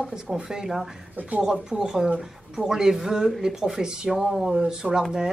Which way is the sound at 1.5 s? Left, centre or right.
Centre.